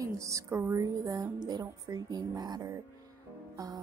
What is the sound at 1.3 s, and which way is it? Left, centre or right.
Speech, right.